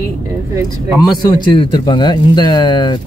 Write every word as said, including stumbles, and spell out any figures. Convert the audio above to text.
French. அம்மஸும் வச்சு விற்றுருப்பாங்க இந்த.